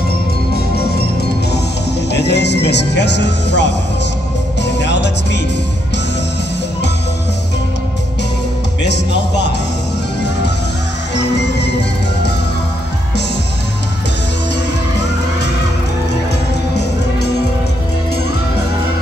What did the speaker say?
And this is Miss Quezon Province. And now let's meet Miss Albay.